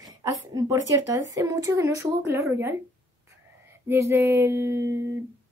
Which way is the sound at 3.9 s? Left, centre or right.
Centre.